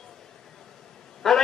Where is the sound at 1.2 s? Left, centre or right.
Centre.